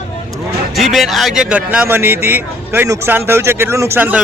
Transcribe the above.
જી બેન, આ જે ઘટના બની હતી, કઈ નુકસાન થયું છે? કેટલું નુકસાન થયું?